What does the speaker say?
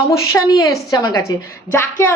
সমস্যা নিয়ে এসছে আমার কাছে, যাকে।